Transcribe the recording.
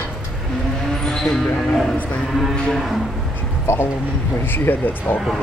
I came down out of the stand a little bit. She followed me when she had that stalker.